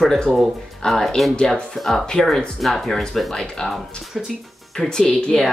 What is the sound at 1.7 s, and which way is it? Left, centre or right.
Speech, centre.